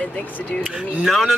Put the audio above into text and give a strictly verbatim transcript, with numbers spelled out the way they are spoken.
Things to do than me. No, no,